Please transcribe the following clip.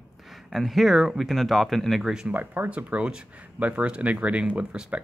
And here we can adopt an integration by parts approach by first integrating with respect